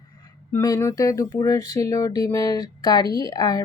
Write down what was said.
মেনুতে দুপুরের ছিল ডিমের কারি আর।